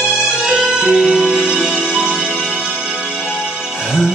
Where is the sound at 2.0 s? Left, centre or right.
Centre.